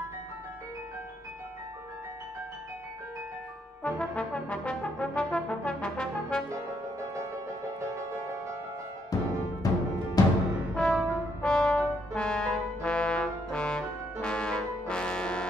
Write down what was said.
(no speech)